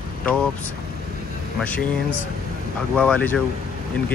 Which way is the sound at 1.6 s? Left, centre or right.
Centre.